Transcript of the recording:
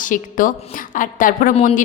শিখতো। আর তারপরে মন্দির।